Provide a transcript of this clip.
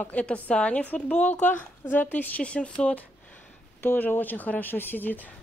Это Саня футболка за 1700. Тоже очень хорошо сидит.